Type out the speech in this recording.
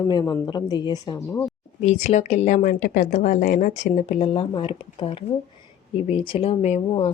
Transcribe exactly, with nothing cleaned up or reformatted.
మేమందరం దిగేసాము. బీచ్లోకి వెళ్ళామంటే పెద్దవాళ్ళైనా చిన్నపిల్లలా మారిపోతారు. ఈ బీచ్లో మేము.